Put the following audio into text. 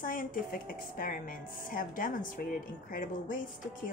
Scientific experiments have demonstrated incredible ways to kill.